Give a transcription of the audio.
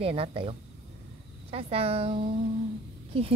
麗になったよ。チャさん。